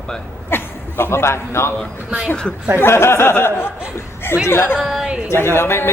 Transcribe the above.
ไป บอกเข้าไปเนาะ ไม่ค่ะ ใส่ จริงๆแล้ว ไม่เหมือนเลย จริงๆแล้วไม่